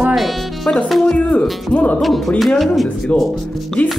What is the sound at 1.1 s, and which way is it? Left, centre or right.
Speech, left.